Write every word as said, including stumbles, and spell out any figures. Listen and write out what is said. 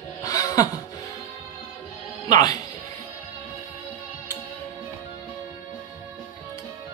Nei.